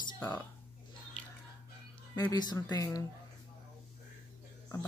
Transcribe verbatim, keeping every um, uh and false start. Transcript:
About maybe something.